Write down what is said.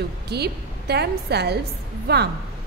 To keep themselves warm.